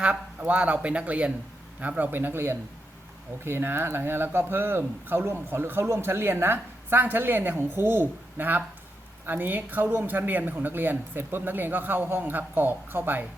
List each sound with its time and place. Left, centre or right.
0.0 s speech: right